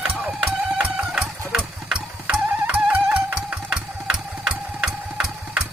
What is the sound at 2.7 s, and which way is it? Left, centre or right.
Music, right.